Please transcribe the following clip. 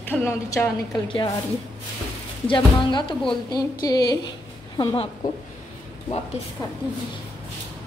थल्लों की चाह निकल के आ रही है। जब मांगा तो बोलते हैं कि हम आपको वापस कर देंगे।